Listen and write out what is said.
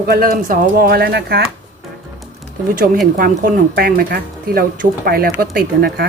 ก็เริ่มสวแล้วนะคะ คุณผู้ชมเห็นความข้นของแป้งไหมคะ ที่เราชุบไปแล้วก็ติดนะคะ